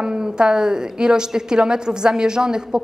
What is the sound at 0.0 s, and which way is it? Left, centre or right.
A woman's voice, right.